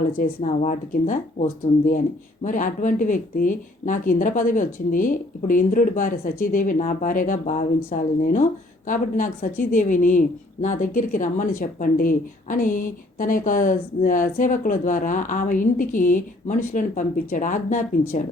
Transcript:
చేసిన వాటి కింద వస్తుంది అని. మరి అటువంటి వ్యక్తి నాకు ఇంద్ర పదవి వచ్చింది, ఇప్పుడు ఇంద్రుడి భార్య శచీదేవి నా భార్యగా భావించాలి నేను, కాబట్టి నాకు శచీదేవిని నా దగ్గరికి రమ్మని చెప్పండి అని తన యొక్క సేవకుల ద్వారా ఆమె ఇంటికి మనుషులను పంపించాడు, ఆజ్ఞాపించాడు.